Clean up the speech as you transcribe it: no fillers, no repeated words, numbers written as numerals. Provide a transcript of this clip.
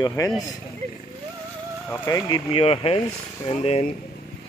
Your hands. Okay, give me your hands and then.